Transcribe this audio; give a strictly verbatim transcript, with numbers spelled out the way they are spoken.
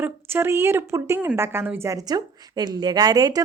ഒരു ചെറിയൊരു പുഡിംഗ് ഉണ്ടാക്കാമെന്ന് വിചാരിച്ചു. വലിയ കാര്യമായിട്ട്.